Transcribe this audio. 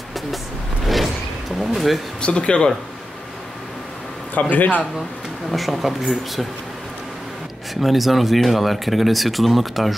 Isso. Então vamos ver. Precisa do que agora? Cabo de rede? Cabo. Vou achar um cabo de rede pra você. Finalizando o vídeo, galera, quero agradecer a todo mundo que tá junto.